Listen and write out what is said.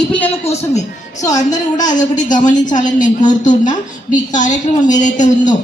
పిల్లల కోసమే. సో అందరూ కూడా అదొకటి గమనించాలని నేను కోరుతున్నా. మీ కార్యక్రమం ఏదైతే ఉందో.